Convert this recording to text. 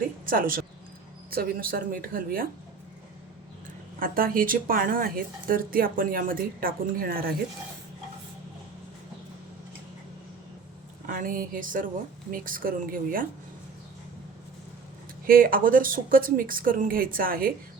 चालू शकतो. चवीनुसार मीठ घालूया. आता ही जी पानं आहेत तर ती आपण यामध्ये टाकून घेणार आहेत आणि हे सर्व मिक्स करून घेऊया. हे अगोदर सुकंच मिक्स करून घ्यायचं आहे.